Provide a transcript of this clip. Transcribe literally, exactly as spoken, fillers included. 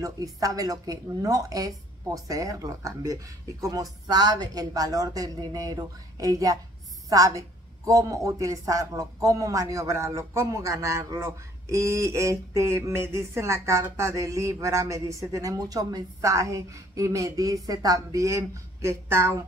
Y sabe lo que no es poseerlo también. Y como sabe el valor del dinero, ella sabe cómo utilizarlo, cómo maniobrarlo, cómo ganarlo. Y este me dice en la carta de Libra, me dice, tiene muchos mensajes y me dice también que está un